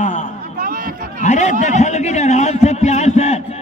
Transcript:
अरे देखल की आराम से प्यार से।